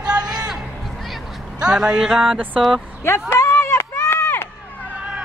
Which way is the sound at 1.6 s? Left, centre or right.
Centre.